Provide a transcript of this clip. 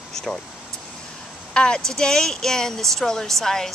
Start. Today in the Strollercize